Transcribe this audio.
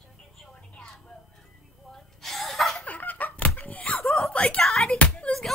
Oh my god! Let's go!